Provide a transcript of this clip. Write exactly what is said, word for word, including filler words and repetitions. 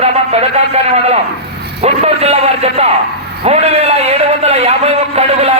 గ్రామం, పెదకాకాని మండలం, గుంటూరు జిల్లా వారి జత మూడు వేల ఏడు వందల యాభై ఒక్క అడుగుల.